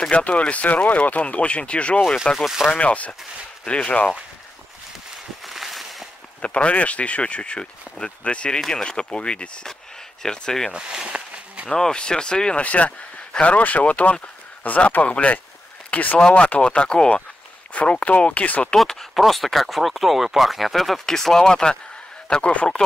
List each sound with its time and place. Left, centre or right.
0.1 s speech: left
2.3 s speech: centre
2.7 s speech: left
5.4 s a sound: centre
6.4 s speech: left
8.5 s speech: centre
10.7 s a sound: centre
11.7 s speech: centre; by 16.2 s left
16.2 s speech: left
18.9 s speech: centre
22.3 s speech: left